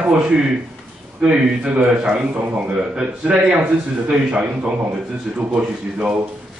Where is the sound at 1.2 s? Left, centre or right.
Right.